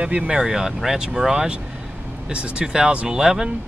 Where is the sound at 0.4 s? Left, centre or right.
Centre.